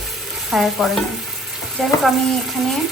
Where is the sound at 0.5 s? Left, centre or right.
Centre.